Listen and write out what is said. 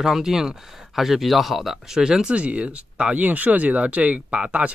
畅性还是比较好的。水神自己打印设计的这把大。